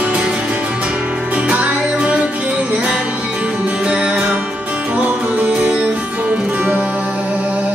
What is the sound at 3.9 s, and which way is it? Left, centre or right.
Music, right.